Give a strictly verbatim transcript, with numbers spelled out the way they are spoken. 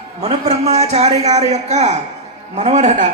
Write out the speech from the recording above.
మనుబ్రహ్మాచారి గారి యొక్క మనవడట.